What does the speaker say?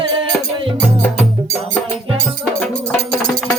বেঈমান, আমায় গেছো ভুলিয়া।